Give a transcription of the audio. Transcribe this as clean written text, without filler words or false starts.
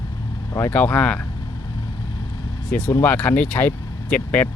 195เสียศูนย์ว่าคันนี้ใช้ 7-8